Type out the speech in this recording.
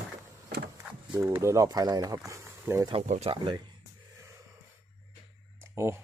ดูโดยรอบภายในนะครับ ยังไม่ทำความสะอาดเลย โอ้